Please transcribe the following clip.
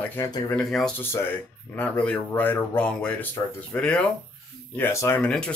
I can't think of anything else to say. Not really a right or wrong way to start this video. Yes, I am an